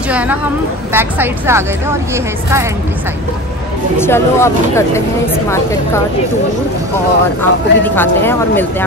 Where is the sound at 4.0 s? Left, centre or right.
Centre.